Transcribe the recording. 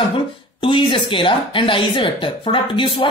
Example, 2 is a scalar and I is a vector. Product gives what?